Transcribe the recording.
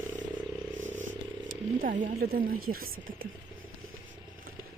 Ну так, я людина гір все-таки.